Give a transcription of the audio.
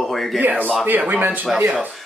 Hoya game. Yes. They're locked. Yeah, we mentioned it. Yes. So.